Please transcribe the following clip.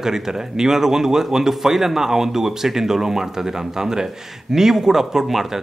ಕರೀತಾರೆ. ನೀವೇನಾದ್ರು ಒಂದು ಫೈಲನ್ನು ಆ ಒಂದು ವೆಬ್ಸೈಟಿಂದ ಡೌನ್ಲೋಡ್ ಮಾಡ್ತಾ ಇದ್ದೀರಾ ಅಂತ ಅಂದರೆ ನೀವು ಕೂಡ ಅಪ್ಲೋಡ್ ಮಾಡ್ತಾ.